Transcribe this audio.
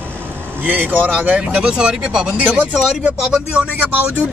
ये एक और आ गए। डबल सवारी पे पाबंदी, डबल सवारी पे पाबंदी होने के बावजूद।